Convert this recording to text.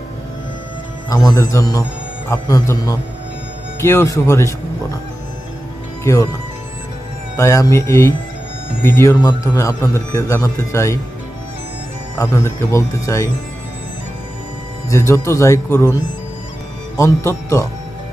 আমাদের জন্য, আপনার জন্য কেউ সুপারিশ করব না, কেউ না। তাই আমি এই ভিডিওর মাধ্যমে আপনাদেরকে জানাতে চাই, আপনাদেরকে বলতে চাই যে যত যাই করুন, অন্তত।